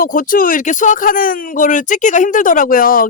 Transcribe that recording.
고추 이렇게 수확하는 거를 찍기가 힘들더라고요.